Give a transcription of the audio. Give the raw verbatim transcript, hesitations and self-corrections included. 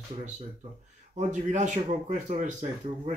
Versetto. Oggi vi lascio con questo versetto, con questo.